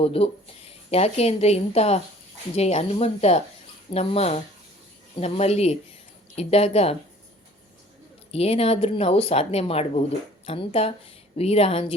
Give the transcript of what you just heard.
ಯಾಕೆ ಅಂದರೆ ಇಂತಹ ಜೈ ಹನುಮಂತ ನಮ್ಮಲ್ಲಿ ಇದ್ದಾಗ ಏನಾದರೂ ನಾವು ಸಾಧನೆ ಮಾಡ್ಬೋದು ಅಂತ ವೀರ.